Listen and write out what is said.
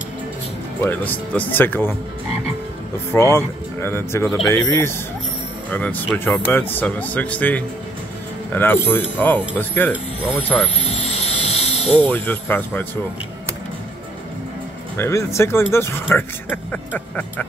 Wait, let's tickle the frog and then tickle the babies and then switch our bets, 760. And absolutely, oh, let's get it. One more time. Oh, it just passed by two. Maybe the tickling does work.